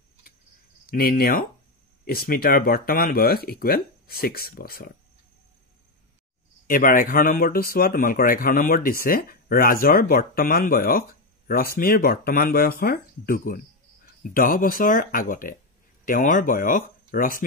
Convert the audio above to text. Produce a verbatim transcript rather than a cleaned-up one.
নিৰ্ণয় স্মিতাৰ বৰ্তমান বয়স ইকুৱেল ছিক্স বছৰ। এইবাৰ এঘাৰ নম্বৰটো চোৱা। তোমালোকৰ এঘাৰ নম্বৰ দিছে, ৰাজৰ বৰ্তমান বয়স ৰশ্মিৰ বৰ্তমান বয়সৰ দুগুণ। দহ বছৰ আগতে তেওঁৰ বয়স ৰশ্মি।